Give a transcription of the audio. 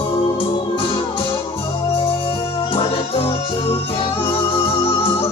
Wanna go to heaven.